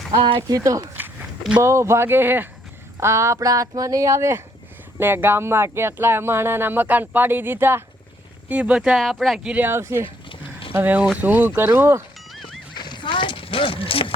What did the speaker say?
આ આખી તો બહુ ભાગે છે, આ આપણા હાથમાં નહીં આવે. ને ગામમાં કેટલા માણાના મકાન પાડી દીધા, એ બધા આપણા ઘીરે આવશે. હવે હું શું કરું?